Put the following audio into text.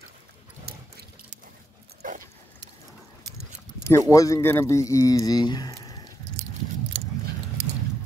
It wasn't going to be easy.